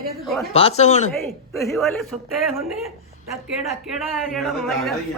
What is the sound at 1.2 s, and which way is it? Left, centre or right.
A woman's voice, centre.